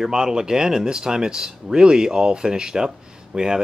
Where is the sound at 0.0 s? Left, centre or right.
Right.